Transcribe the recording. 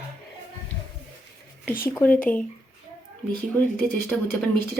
বেশি করে দে। বেশি করে দিতে চেষ্টা করছি, আবার মিষ্টিটা।